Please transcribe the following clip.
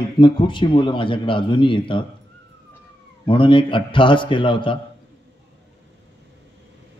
इथनं खूपशी मुलं माझ्याकडे अजूनही येतात, म्हणून एक अट्टहास केला होता.